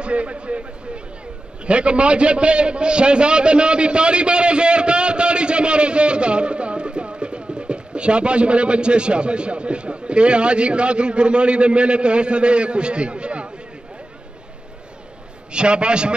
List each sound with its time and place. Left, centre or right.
0.0 s a man's voice: right
15.5 s a man's voice: right